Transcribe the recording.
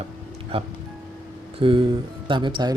ครับ คือตามเว็บไซต์